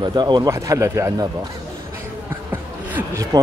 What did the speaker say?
هذا أول واحد حلها في عنابه.